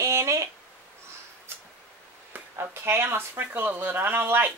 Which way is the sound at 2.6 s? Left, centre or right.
Right.